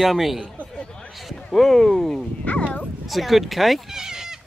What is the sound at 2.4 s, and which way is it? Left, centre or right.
Bow-wow, left.